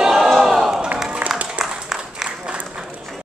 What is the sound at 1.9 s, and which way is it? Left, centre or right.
Applause, centre.